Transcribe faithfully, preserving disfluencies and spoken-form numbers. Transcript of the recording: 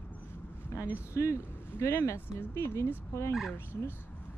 Yani suyu göremezsiniz. Bildiğiniz polen görürsünüz.